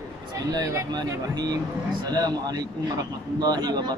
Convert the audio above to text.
Bismillahirrahmanirrahim. Assalamualaikum warahmatullahi wabarakatuh.